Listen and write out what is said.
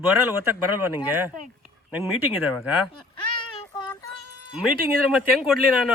ಬರಲ್ಲ, ಒತ್ತಕ್ ಬರಲ್ವಾ ನಿಂಗೆ? ನಂಗೆ ಮೀಟಿಂಗ್ ಇದೆ ಇವಾಗ. ಮೀಟಿಂಗ್ ಇದ್ರೆ ಮತ್ತೆ ಹೆಂಗ್ ಕೊಡ್ಲಿ ನಾನು?